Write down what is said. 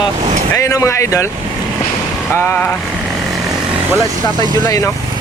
Ayun ang mga idol. Wala si Tatay July, no?